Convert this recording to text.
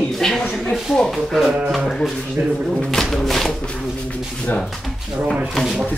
Ты думаешь, это легко? Просто видел, как он Да. Рома еще.